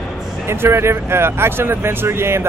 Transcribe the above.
Interactive action-adventure game.